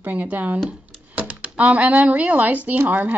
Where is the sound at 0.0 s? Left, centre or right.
Right.